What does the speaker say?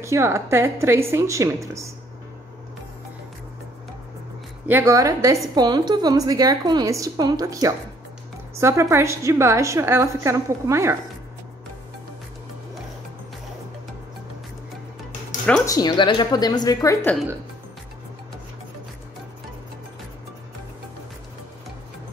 Aqui, ó, até 3 centímetros. E agora, desse ponto, vamos ligar com este ponto aqui, ó. Só pra parte de baixo ela ficar um pouco maior. Prontinho, agora já podemos vir cortando.